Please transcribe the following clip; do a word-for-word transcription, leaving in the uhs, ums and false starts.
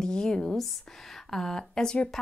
Use uh, as your